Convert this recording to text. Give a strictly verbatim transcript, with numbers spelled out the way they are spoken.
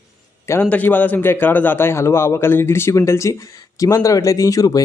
त्यानंतरची बाजार समिती आहे कराड जात आहे. हलवा आवक आलेली दीडशे क्विंटलची, किमान दर भेटले तीनशे रुपये.